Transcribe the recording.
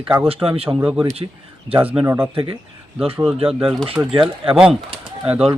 কাগজটা আমি সংগ্রহ করেছি জাজমেন্ট অর্ডার থেকে। 10 বছর জেল এবং 10।